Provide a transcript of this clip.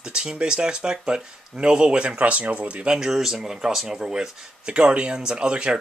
the team-based aspect, but Nova with him crossing over with the Avengers and with him crossing over with the Guardians and other characters.